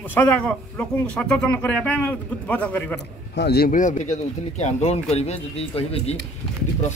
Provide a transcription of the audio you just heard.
ସଜାଗ, ଲୋକଙ୍କୁ ସଚେତନ କରିବା ପାଇଁ ଆମେ ବଦ୍ଧପରିକର। ହଁ, ଯେଉଁଭଳି ଭାବେ ଦେଉଥିଲି କି ଆନ୍ଦୋଳନ କରିବେ, ଯଦି କହିବେ କି ଯଦି।